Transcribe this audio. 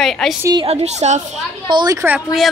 Alright, I see other stuff. Holy crap, we have.